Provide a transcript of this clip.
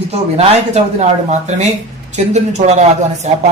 వినాయక చవితి నాడు మాత్రమే చంద్రుని చూడరాదు అనే శాపాన్ని.